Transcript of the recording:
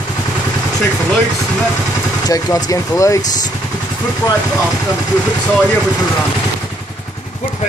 Check for leaks and that. Check once again for leaks. Foot brake, oh, foot side here, foot.